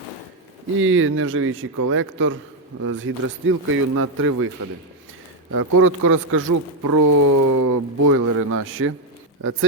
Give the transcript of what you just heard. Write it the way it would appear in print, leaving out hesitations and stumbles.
І нержавіючий колектор з гідрострілкою на три виходи. Коротко розкажу про бойлери наші. Це